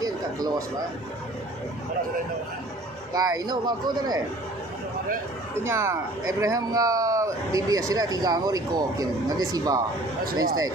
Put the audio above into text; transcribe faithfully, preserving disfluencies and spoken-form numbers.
Dekat close ba. Kai ino aku tadi. Punya Abraham ngau Bibi sida tiga ngau Rico kin ngagai Siba. Bensteak.